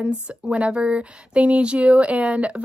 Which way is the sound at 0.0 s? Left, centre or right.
Right.